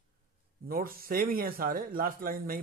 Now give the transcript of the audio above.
Notes same ही है सारे, last line में ही।